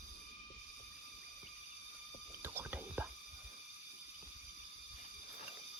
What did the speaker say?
ทุกคนได้ยินปะ?